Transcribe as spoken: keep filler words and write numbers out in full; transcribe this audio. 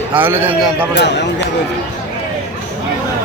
তাহলে দেন, দেন, তারপরে।